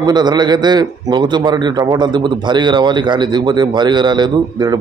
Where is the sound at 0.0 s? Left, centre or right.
Centre.